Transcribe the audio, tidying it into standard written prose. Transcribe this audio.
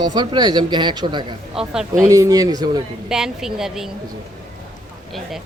Offer price, আমি হ্যাঁ 100 টাকা। অফার। উনি নিয়ে নিছে অনেকগুলো। Band finger ring. এই।